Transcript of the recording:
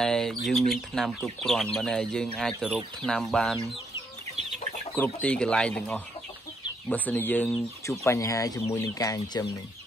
យើងមានថ្នាំគ្រប់គ្រាន់បើយើងអាចទៅរកថ្នាំបានគ្រប់ទីកន្លែងទាំងអស់បើសិនជាយើងជួបបញ្ហាជាមួយនឹងការចិញ្ចឹមនេះ។